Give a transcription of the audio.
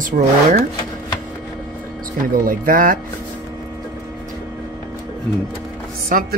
This roller, it's gonna go like that. And something.